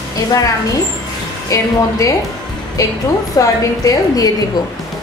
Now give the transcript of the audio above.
এবার আমি এর মধ্যে একটু সয়াবিন তেল দিয়ে দিব।